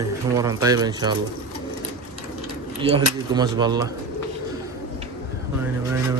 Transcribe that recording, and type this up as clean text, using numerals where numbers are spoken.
أمورهم طيبة ان شاء الله. يا أهل قمز بالله. وين وين؟